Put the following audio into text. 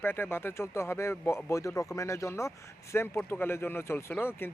পেটে ভাতে চলতে হবে বৈধ ডকুমেন্টের জন্য, সেম পর্তুগালের জন্য চলছিল। কিন্তু।